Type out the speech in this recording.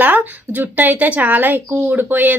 జుట్టు అయితే చాలా ఎక్కువ ఊడిపోయేది.